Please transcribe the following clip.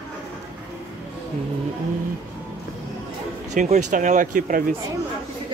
Deixa eu encostar nela aqui pra ver se...